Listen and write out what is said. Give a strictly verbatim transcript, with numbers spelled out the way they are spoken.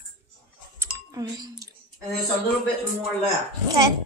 And there's a little bit more left. Okay.